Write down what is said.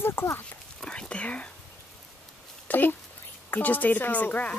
The clock. Right there. See? He just ate a piece of grass.